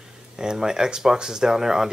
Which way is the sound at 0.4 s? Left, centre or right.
Centre.